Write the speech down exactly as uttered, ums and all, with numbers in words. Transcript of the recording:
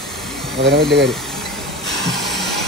അതന്നെ വലിയ കാര്യം.